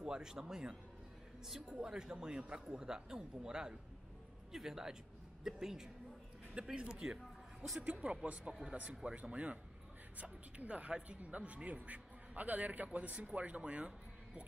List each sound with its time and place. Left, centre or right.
0.0 s a man's voice: centre
7.2 s a sound: centre
7.8 s a man's voice: right